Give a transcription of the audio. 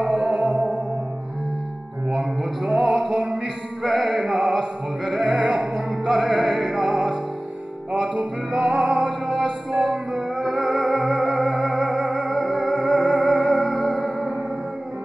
Cuando yo con mis penas volveré a Punta Arenas, a tu playa esconder.